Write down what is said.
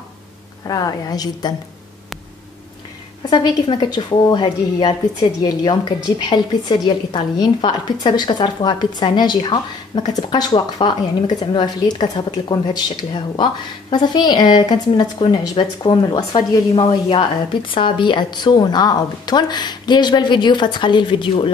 رائعة جدا. فصافي كيف ما كتشوفوا هذه هي البيتزا ديال اليوم، كتجي بحال البيتزا ديال الإيطاليين. فالبيتزا باش كتعرفوها بيتزا ناجحة ما كتبقاش واقفة، يعني ما كتعملوها في اليد كتهبط لكم بهذا الشكل ها هو. فصافي كنتمنى تكون عجبتكم الوصفة ديال اليوم، وهي بيتزا بالتونه او بالتون. اللي عجبها الفيديو فتخلي الفيديو.